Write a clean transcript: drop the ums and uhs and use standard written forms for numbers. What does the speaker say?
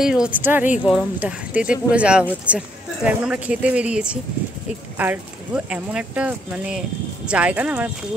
এই রোদটা আর এই গরমটা তেতে পুরো যাওয়া হচ্ছে। তো এখন আমরা খেতে বেরিয়েছি, আর পুরো এমন একটা মানে জায়গা না, মানে পুরো।